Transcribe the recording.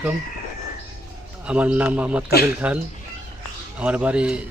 আমার নাম মোহাম্মদ কাবিল খান। আমার বাড়ি